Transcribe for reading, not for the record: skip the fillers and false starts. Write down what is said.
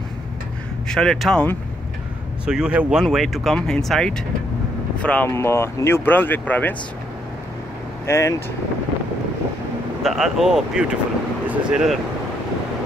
Charlottetown. So you have one way to come inside from New Brunswick province, and the oh, beautiful. This is another.